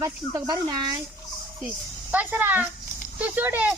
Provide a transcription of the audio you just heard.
তোকে বাড়ি নাই। পয়সারা তুই চড়ে।